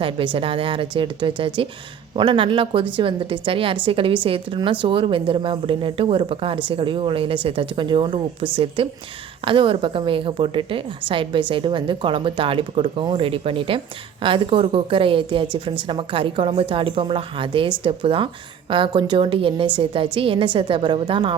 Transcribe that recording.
Side by side அதை அரைச்சி எடுத்து வச்சாச்சு. உடனே நல்லா கொதித்து வந்துட்டு, சரி அரிசி கழுவி சேர்த்துட்டோம்னா சோறு வெந்துருமே அப்படின்னுட்டு ஒரு பக்கம் அரிசி கழுவி உலையில் சேர்த்தாச்சு. கொஞ்சோண்டு உப்பு சேர்த்து அதை ஒரு பக்கம் வேக போட்டுட்டு side by side வந்து குழம்பு தாளிப்பு கொடுக்கவும் ரெடி பண்ணிட்டேன். அதுக்கு ஒரு குக்கரை ஏற்றியாச்சு ஃப்ரெண்ட்ஸ். நம்ம கறி குழம்பு தாளிப்போம்ல, அதே ஸ்டெப்பு தான். கொஞ்சோண்டு எண்ணெய் சேர்த்தாச்சு. எண்ணெய் சேர்த்த பிறகு தான் நான்.